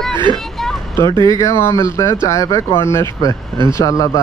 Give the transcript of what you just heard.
तो ठीक है, वहाँ मिलते हैं चाय पे, कॉर्निश पे इंशाल्लाह।